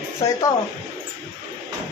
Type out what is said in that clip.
So ito.